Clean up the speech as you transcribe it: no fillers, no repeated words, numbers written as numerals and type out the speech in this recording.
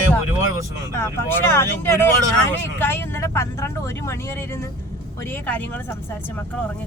ഒരുപാട് പ്രശ്നങ്ങളുണ്ട്. പക്ഷെ അതിന്റെ ഇടയിൽ ഞാനും ഇക്കായും ഇന്നലെ 12-1 മണി വരെ ഇരുന്ന് ഒരേ കാര്യങ്ങൾ സംസാരിച്ച് മക്കൾ ഉറങ്ങി.